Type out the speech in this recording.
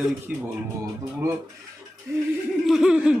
আমি কি বলবো, তো পুরো।